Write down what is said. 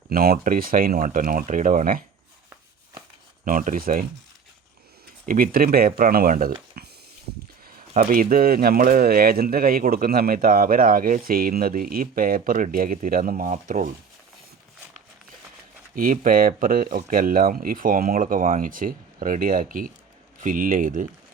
Notary sign വേണം കേട്ടോ, നോട്ടറിയുടെ വേണേ, നോട്ടറി സൈൻ. ഇപ്പോൾ ഇത്രയും പേപ്പറാണ് വേണ്ടത്. അപ്പോൾ ഇത് നമ്മൾ ഏജൻറ്റിന്റെ കയ്യിൽ കൊടുക്കുന്ന സമയത്ത് അവരാകെ ചെയ്യുന്നത് ഈ പേപ്പർ റെഡിയാക്കി തരാമെന്ന് മാത്രമേ ഉള്ളൂ. ഈ പേപ്പർ ഒക്കെ എല്ലാം ഈ ഫോമുകളൊക്കെ വാങ്ങിച്ച് റെഡിയാക്കി ഫില്ല് ചെയ്ത്.